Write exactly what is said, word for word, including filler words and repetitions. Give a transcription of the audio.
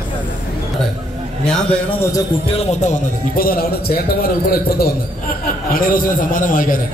ഞാൻ വേണമെന്ന് വെച്ചാൽ കുട്ടികൾ മൊത്തം വന്നത്. ഇപ്പൊ അവിടെ ചേട്ടന്മാർ ഉൾപ്പെടെ ഇപ്പുറത്ത് വന്ന് ഹണി റോസിനെ സമ്മാനം വാങ്ങിക്കാനായിട്ട്.